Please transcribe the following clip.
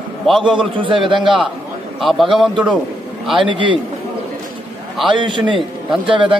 బాగోగులు చూసే విధంగా ఆ భగవంతుడు ఆయనకి ఆయుష్ని పెంచే విధంగా.